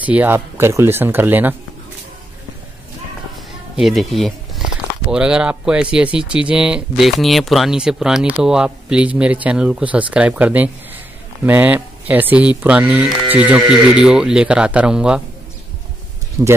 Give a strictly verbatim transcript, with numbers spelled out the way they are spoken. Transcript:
ये आप कैलकुलेशन कर लेना। ये देखिए, और अगर आपको ऐसी ऐसी चीज़ें देखनी है पुरानी से पुरानी तो आप प्लीज़ मेरे चैनल को सब्सक्राइब कर दें। मैं ऐसे ही पुरानी चीज़ों की वीडियो लेकर आता रहूँगा।